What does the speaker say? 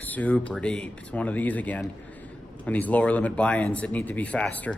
Super deep. It's one of these again, on these lower limit buy-ins that need to be faster.